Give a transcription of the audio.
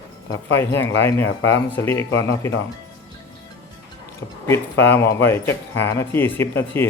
ถ้าไฟแห้งหลายเนื้อปลามันสิเละก่อนเนาะพี่น้อง ก็ปิดฝาหม้อไว้จัก5 นาที10 นาที